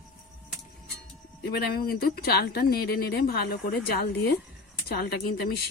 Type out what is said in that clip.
এবার আমি কিন্তু চালটা নেড়ে নেড়ে ভালো করে জাল দিয়ে চালটা কিন্তু আমি।